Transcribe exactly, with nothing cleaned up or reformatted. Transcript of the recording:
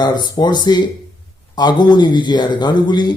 স্পর্শে, আগমনী বিজয়ার গানগুলি।